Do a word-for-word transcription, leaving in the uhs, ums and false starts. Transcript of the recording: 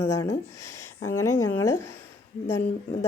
അങ്ങനെ ഞങ്ങൾ.